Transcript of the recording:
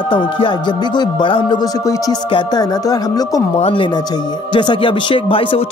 हूँ कि यार जब भी कोई बड़ा हम लोगों से कोई चीज कहता है ना तो यार हम लोग को मान लेना चाहिए। जैसा कि अभिषेक भाई से वो।